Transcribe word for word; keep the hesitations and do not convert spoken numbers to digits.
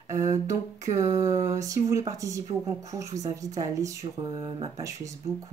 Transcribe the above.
Euh, donc, euh, si vous voulez participer au concours, je vous invite à aller sur euh, ma page Facebook.